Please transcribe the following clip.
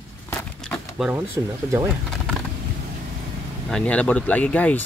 Barongan Sunda apa Jawa ya? Nah, ini ada badut lagi guys.